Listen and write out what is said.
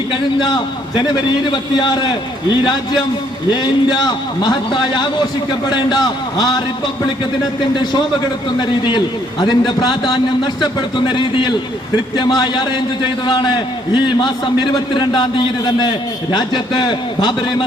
കഴിഞ്ഞ ജനുവരി 26 ഈ രാജ്യം, ഈ ഇന്ത്യ മഹത്തായി ആഘോഷിക്കപ്പെടേണ്ട ആ റിപ്പബ്ലിക് ദിനത്തിന്റെ ശോഭ കെടുത്തുന്ന രീതിയിൽ, അതിന്റെ പ്രാധാന്യം നഷ്ടപ്പെടുത്തുന്ന രീതിയിൽ കൃത്യമായി അറേഞ്ച് ചെയ്തതാണ് ഈ മാസം 22-ാം തീയതി തന്നെ രാജ്യത്ത് ബാബരി.